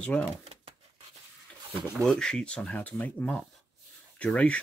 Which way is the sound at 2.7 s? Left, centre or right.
Left.